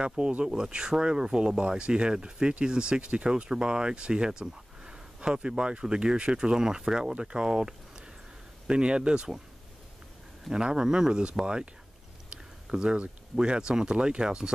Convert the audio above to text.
Guy pulls up with a trailer full of bikes. He had 50s and 60 coaster bikes. He had some Huffy bikes with the gear shifters on them. I forgot what they're called. Then he had this one. And I remember this bike because we had some at the lake house in